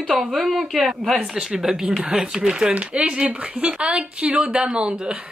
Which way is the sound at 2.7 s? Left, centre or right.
Right.